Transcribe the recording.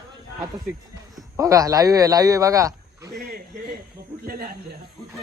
आता सिक्स. बघा, लाईव्ह आहे, लाईव्ह आहे बघा.